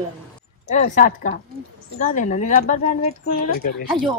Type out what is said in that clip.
ఏ సాత్కా కాదేనా నీ rubber band పెట్టుకున్నాడు? అయ్యో.